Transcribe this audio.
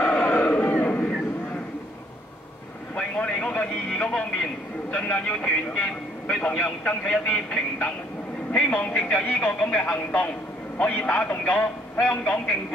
為我哋嗰個意義嗰方面，盡量要團結，去同樣爭取一啲平等。希望藉着呢個咁嘅行動，可以打動咗香港政府。